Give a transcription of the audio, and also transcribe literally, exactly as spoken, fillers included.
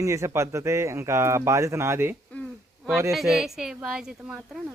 చేసే పద్ధతి ఇంకా బాధ్యత నాది. కూర చేసే చేసే బాధ్యత మాత్రం.